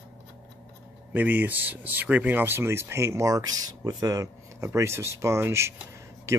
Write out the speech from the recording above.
Maybe scraping off some of these paint marks with a abrasive sponge.